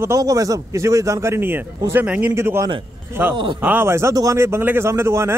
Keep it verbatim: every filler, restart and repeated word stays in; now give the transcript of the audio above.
बताऊं आपको भाई साहब, किसी को ये जानकारी नहीं है, उनसे महंगी इनकी दुकान है। हाँ भाई साहब, दुकान के बंगले के सामने दुकान है।